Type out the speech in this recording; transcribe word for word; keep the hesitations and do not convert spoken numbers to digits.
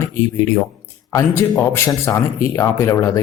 ഈ വീഡിയോ. അഞ്ച് ഓപ്ഷൻസ് ആണ് ഈ ആപ്പിലുള്ളത്.